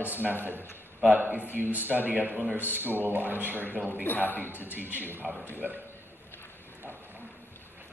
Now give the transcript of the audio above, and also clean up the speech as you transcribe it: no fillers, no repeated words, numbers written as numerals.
This method. But if you study at Unnur's school, I'm sure he'll be happy to teach you how to do it.